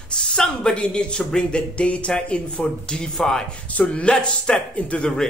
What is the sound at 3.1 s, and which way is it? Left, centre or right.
Speech, centre.